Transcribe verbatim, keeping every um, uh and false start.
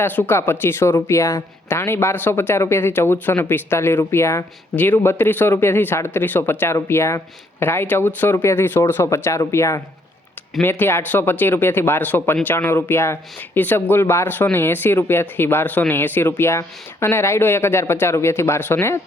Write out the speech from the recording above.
સૂકા પચીસો રૂપિયા, ધાણી બારસો પચાસ રૂપિયાથી ચૌદસો ને પિસ્તાલીસ રૂપિયા, જીરું બત્રીસો રૂપિયાથી સાડત્રીસો પચાસ રૂપિયા, રાઈ ચૌદસો રૂપિયાથી સોળસો પચાસ રૂપિયા, મેથી આઠસો પચીસ રૂપિયાથી બારસો પંચાણું રૂપિયા, ઈસબગુલ બારસો ને એંસી રૂપિયાથી બારસો ને એંસી રૂપિયા અને રાયડો એક હજાર પચાસ રૂપિયાથી બારસો ને.